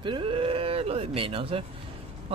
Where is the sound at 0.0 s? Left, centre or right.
Right.